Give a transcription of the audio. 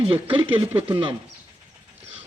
ఎక్కడికి వెళ్ళిపోతున్నాం?